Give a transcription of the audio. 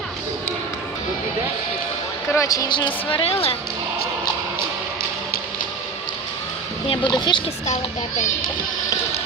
Коротше, їх вже насварили. Я буду фішки ставити опять.